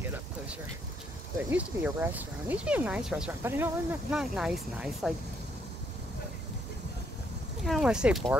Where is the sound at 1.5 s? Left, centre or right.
Centre.